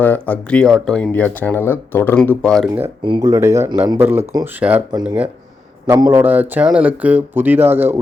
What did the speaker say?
Agri auto India சேனலை தொடர்ந்து பாருங்கள். உங்களுடைய நண்பர்களுக்கும் ஷேர் பண்ணுங்கள். நம்மளோட சேனலுக்கு புதிதாக.